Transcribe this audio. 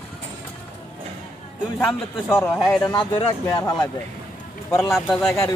তুমি সামনে তো সরো, হ্যাঁ এটা না ধরে রাখলে আর হালাবে পরে লাভটা যায় গাড়ি।